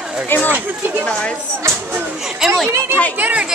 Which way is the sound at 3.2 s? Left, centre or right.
Right.